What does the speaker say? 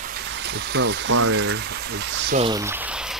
It's not fire, it's sun.